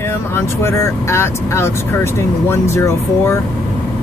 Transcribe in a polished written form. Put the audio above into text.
Him on Twitter at AlexKersting104.